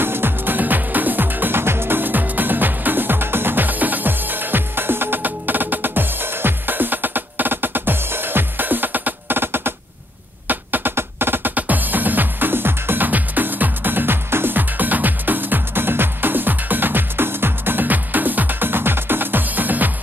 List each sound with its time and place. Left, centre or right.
0.0 s music: right
10.5 s a sound: right
11.0 s music: right
11.5 s music: right